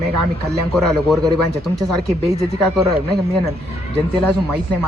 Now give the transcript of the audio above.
नाही का, आम्ही कल्याण करू आलो गोरगरिबांच्या, तुमच्यासारखी बेइज्जती का करू राहिलो नाही का? मेहनत जनतेला अजून माहीत नाही.